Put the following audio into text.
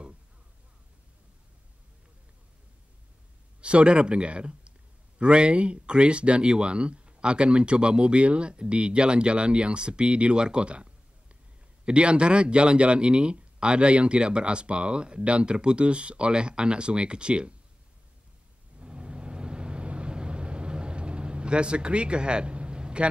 Saudara pendengar, Ray, Chris, dan Iwan akan mencoba mobil di jalan-jalan yang sepi di luar kota. Di antara jalan-jalan ini ada yang tidak beraspal dan terputus oleh anak sungai kecil. There's a creek ahead.